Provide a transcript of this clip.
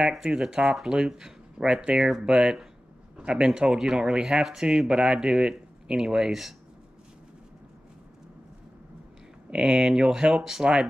Back through the top loop right there, but I've been told you don't really have to, but I do it anyways. And you'll help slide